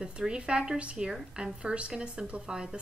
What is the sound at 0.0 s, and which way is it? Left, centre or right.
A woman's voice, centre.